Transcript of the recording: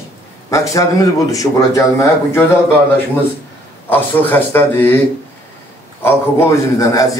Məqsədimiz budur ki, bura gəlməyə. Bu gözəl qardaşımız asıl xəstədir. Alkoqolizmdən əziyyət.